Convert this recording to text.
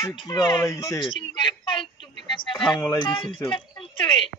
কিবা ওলাই গৈছে, ঘাম ওলাই গৈছে চব।